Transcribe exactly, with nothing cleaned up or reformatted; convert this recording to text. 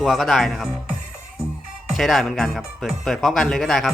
ตัวก็ได้นะครับ ใช้ได้เหมือนกันครับ เปิดเปิดพร้อมกันเลยก็ได้ครับ